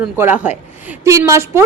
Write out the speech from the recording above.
করা হয়। 3 মাস পর।